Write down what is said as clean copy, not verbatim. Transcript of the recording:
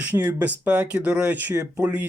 Безпеки, до речі, поліції.